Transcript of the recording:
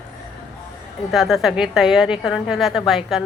इथं आता सगळी तयारी करून ठेवली. आता बायकांना.